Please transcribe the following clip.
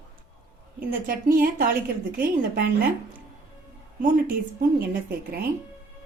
இந்த சட்னியை தாளிக்கிறதுக்கு இந்த பேனில் 3 டீஸ்பூன் எண்ணெய் சேர்க்குறேன்.